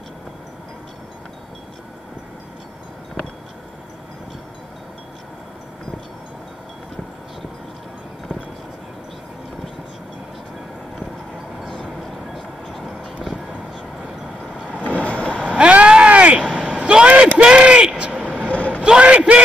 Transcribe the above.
Hey! 3 feet! 3 feet!